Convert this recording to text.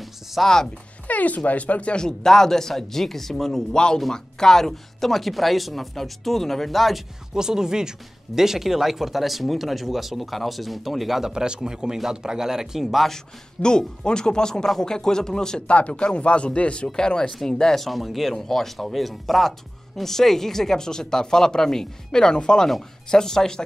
Você sabe. É isso, velho. Espero que tenha ajudado essa dica, esse manual do Macário. Tamo aqui pra isso, no final de tudo, na verdade. Gostou do vídeo? Deixa aquele like, fortalece muito na divulgação do canal, vocês não estão ligados, aparece como recomendado pra galera aqui embaixo. Du, onde que eu posso comprar qualquer coisa pro meu setup? Eu quero um vaso desse, eu quero uma stem dessa, uma mangueira, um roche talvez, um prato. Não sei, o que que você quer pro seu setup? Fala pra mim. Melhor, não fala não. Acesse o site, tá